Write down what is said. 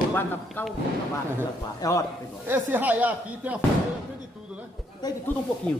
É ótimo, pessoal. Esse raiá aqui tem a fogueira, tem de tudo, né? Tem de tudo um pouquinho.